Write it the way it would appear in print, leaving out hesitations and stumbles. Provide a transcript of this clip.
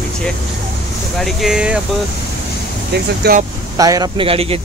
पीछे। तो गाड़ी के अब देख सकते हो आप टायर अपनी गाड़ी के।